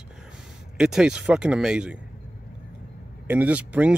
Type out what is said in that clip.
It tastes fucking amazing. And it just brings